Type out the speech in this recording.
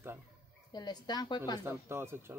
El stand fue cuando. El stand todo se echó.